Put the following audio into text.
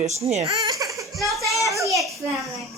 Nie. No teraz jedz, Franek.